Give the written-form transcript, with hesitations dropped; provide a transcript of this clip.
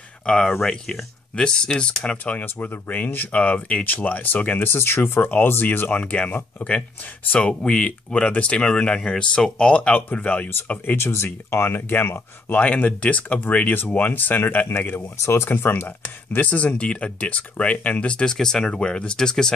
right here. This is kind of telling us where the range of h lies. So again, this is true for all z's on gamma, okay? So the statement written down here is, so all output values of h of z on gamma lie in the disk of radius 1 centered at -1. So let's confirm that. This is indeed a disk, right? And this disk is centered where? This disk is